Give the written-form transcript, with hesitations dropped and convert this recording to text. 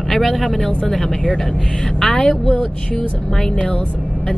I'd rather have my nails done than have my hair done. I will choose my nails.